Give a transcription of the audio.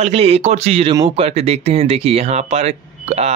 के लिए एक और चीज़ रिमूव करके देखते हैं। देखिए यहाँ पर।